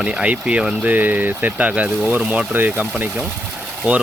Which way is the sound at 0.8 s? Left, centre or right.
Right.